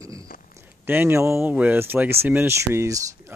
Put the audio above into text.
Daniel with Legacy Ministries.